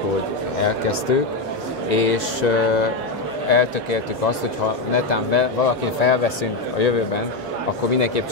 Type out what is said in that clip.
Hogy elkezdtük, és eltökéltük azt, hogy ha netán valakit felveszünk a jövőben, akkor mindenképp.